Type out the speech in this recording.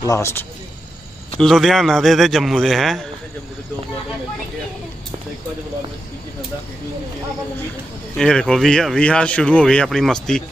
Last. Ludhiana दे ते जम्मू दे हैं। जम्मू दे दो ब्लॉगर मिल चुके हैं। देखो अज्ज व्लॉग विच की की बनदा, वीडियो दी शेयरिंग होगी। ये देखो, विहा शुरू हो गई अपनी मस्ती।